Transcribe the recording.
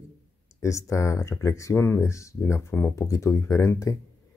Esta reflexión es de una forma un poquito diferente.